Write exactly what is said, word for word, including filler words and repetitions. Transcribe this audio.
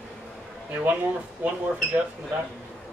Hey, one more, one more for Jeff in the back.